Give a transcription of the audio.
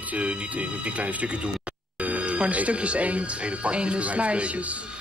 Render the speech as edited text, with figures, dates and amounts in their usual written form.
Niet in die kleine stukken doen. Gewoon stukjes eend, ene slicejes.